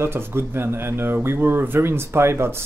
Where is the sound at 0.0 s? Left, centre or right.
Right.